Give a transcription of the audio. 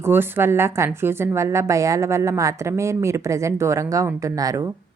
Egos వల్ల, confusion వల్ల, భయాల వల్ల మాత్రమే మీరు ప్రజెంట్ దూరంగా ఉంటున్నారు.